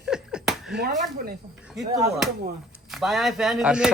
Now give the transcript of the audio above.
মোড়া লাগবে না। কিচ্ছু মোড়া। ভাই, I fan. R.